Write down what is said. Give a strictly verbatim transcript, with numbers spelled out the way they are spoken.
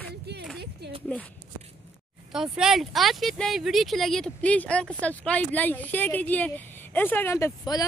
चलते हैं, देखते हैं। नहीं। तो फ्रेंड्स आज की इतना ही, वीडियो अच्छी लगी है तो प्लीज़ चैनल को subscribe, like, share कीजिए, इंस्टाग्राम पे फॉलो।